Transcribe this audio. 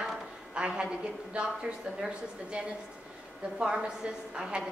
I had to get the doctors, the nurses, the dentist, the pharmacist. I had to